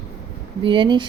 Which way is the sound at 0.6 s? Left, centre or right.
Centre.